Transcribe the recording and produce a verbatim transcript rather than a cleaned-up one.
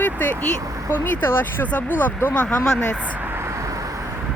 І помітила, що забула вдома гаманець.